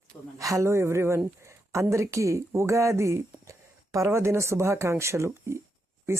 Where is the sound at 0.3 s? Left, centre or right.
Right.